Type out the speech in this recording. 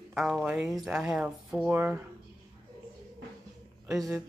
Always, I have four, is it